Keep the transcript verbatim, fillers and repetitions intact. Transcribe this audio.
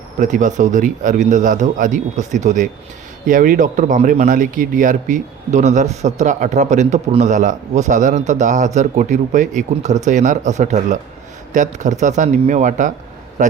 प्रतिभा चौधरी, अरविंद जाधव आदी उपस्थित होते. यावेळी डॉक्टर भामरे म्हणाले की D R P दोन हजार सतरा अठरापर्यंत पूर्ण झाला व साधारणतः दहा हजार कोटी रुपये एकूण खर्च येणार असं ठरलं. त्यात खर्चाचा निम्मे वाटा.